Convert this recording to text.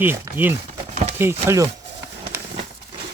인, K 칼륨.